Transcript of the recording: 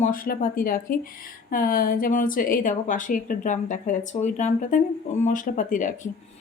মশলাপাতি রাখি। যেমন হচ্ছে এই দেখো পাশে একটা ড্রাম দেখা যাচ্ছে, ওই ড্রামটাতে আমি মশলাপাতি রাখি।